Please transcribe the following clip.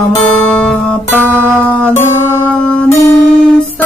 मा पा धा नी।